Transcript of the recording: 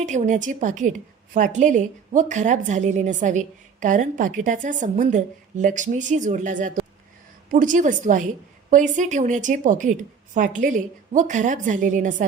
ठेवण्याचे पाकिट फाटलेले व खराब झालेले नसावे, कारण पाकिटाचा संबंध लक्ष्मीशी जोडला जातो. पुढची वस्तू आहे पैसे ठेवण्याचे पॉकेट फाटलेले व खराब झालेले नसावे.